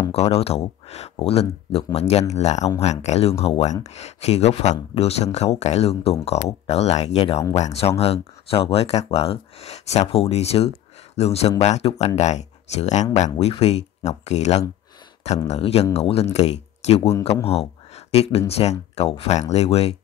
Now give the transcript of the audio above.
Có đối thủ. Vũ Linh được mệnh danh là ông hoàng cải lương Hồ Quảng khi góp phần đưa sân khấu cải lương tuồng cổ trở lại giai đoạn vàng son hơn so với các vở Sa Phu Đi Sứ, Lương Sơn Bá Chúc Anh Đài, Xử án Bàn Quý Phi, Ngọc Kỳ Lân, Thần Nữ Dân Ngũ Linh Kỳ, Chiêu Quân Cống Hồ, Tiết Đinh San, Cầu Phàn Lê Quê.